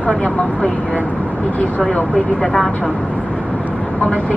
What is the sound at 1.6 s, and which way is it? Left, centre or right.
Speech, left.